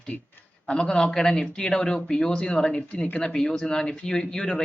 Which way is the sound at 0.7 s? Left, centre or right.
Centre.